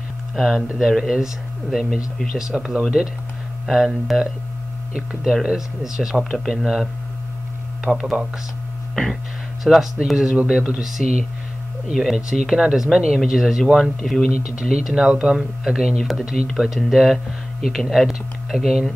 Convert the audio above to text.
And there it is, the image we've just uploaded, and there it is, it's just popped up in a pop-up box. So that's the users will be able to see your image. So you can add as many images as you want. If you need to delete an album, again you've got the delete button there. You can edit again.